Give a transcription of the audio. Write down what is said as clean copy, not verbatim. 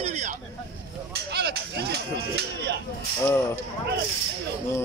ريال. على 950 ريال.